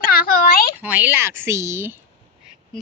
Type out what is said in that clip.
หาหอย หอยหลากสี